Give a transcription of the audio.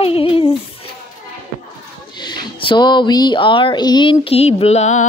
Guys. So we are in Kibla.